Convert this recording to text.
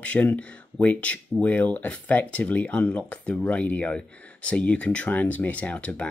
Option, which will effectively unlock the radio so you can transmit out of band.